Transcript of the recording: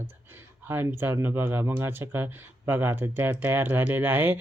हा मित्रांनो, बघा मग असं का बघा, आता त्या तयार झालेलं आहे.